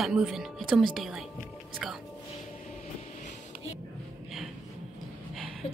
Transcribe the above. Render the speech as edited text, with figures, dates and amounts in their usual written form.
Moving. It's almost daylight. Let's go.